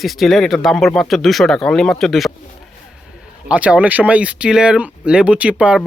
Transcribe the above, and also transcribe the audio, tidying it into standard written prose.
স্টিলের, এটার দাম পড়বে মাত্র 200 টাকা, অনলি মাত্র 200। আচ্ছা, অনেক সময় স্টিলের লেবু চিপার।